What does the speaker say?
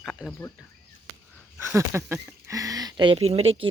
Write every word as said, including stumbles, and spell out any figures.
ละมุด แต่ยายพินไม่ได้กิน